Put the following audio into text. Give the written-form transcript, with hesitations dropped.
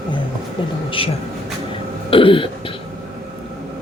Ayan, dalawa siya.